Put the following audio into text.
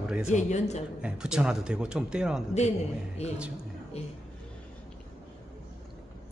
해서 예, 연작으로. 예, 붙여놔도 되고 좀 떼어놔도 되고. 네네. 예, 그렇죠. 예. 예.